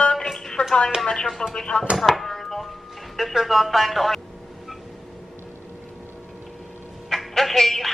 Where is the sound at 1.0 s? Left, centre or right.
Left.